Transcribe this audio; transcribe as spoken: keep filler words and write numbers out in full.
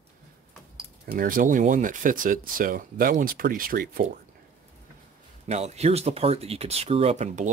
And there's only one that fits it, so that one's pretty straightforward. Now, here's the part that you could screw up and blow.